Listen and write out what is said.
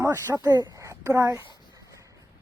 আমার সাথে প্রায়।